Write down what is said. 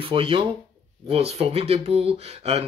Oyo was formidable and